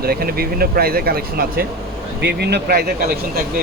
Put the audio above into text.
এখানে বিভিন্ন প্রাইজের কালেকশন আছে, বিভিন্ন প্রাইজের কালেকশন থাকবে।